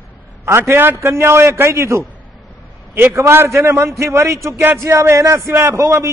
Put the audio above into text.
આઠે આઠ કન્યાઓએ કહી દીધું, એકવાર જેને મનથી વરી ચૂક્યા છીએ, હવે એના સિવાય આ ભવમાં.